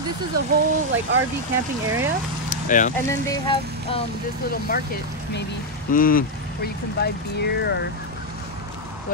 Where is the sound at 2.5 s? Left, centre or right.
Left.